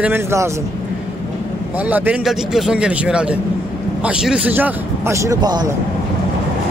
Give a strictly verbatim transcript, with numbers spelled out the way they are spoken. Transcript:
Denemeniz lazım. Vallahi benim de ilk ve son gelişim herhalde. Aşırı sıcak, aşırı pahalı.